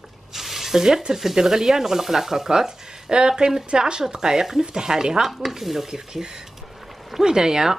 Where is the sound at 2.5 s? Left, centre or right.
Centre.